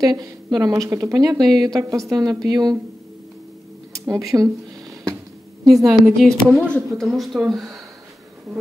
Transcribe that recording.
Ну, ромашка, то понятно, я ее так постоянно пью. В общем, не знаю, надеюсь, поможет, потому что.